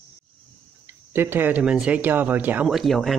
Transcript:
Tiếp theo thì mình sẽ cho vào chảo một ít dầu ăn.